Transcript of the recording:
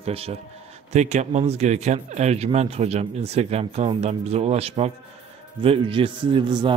Arkadaşlar. Tek yapmanız gereken Ercüment Hocam Instagram kanalından bize ulaşmak ve ücretsiz yıldızlar.